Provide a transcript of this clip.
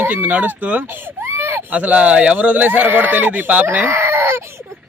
నడుస్తూ అసలు ఎవరు వదిలేశారో కూడా తెలియదు ఈ పాపని.